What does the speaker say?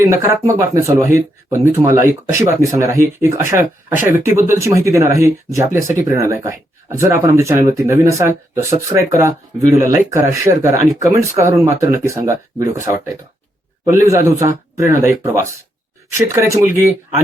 नकारात्मक बातम्या चालू आहेत, पण मी तुम्हाला एक अशी बातमी सांगणार आहे, एक अशा अशा व्यक्तीबद्दलची माहिती देणार आहे जी आपल्यासाठी प्रेरणादायक आहे. जर आपण आमच्या चॅनलवरती नवीन असाल तर सबस्क्राईब करा, व्हिडिओला लाईक करा, शेअर करा आणि कमेंट्स करून मात्र नक्की सांगा व्हिडिओ कसा वाटतोय तो. पल्लवी जाधवचा प्रेरणादायक प्रवास. शेतकऱ्याची मुलगी.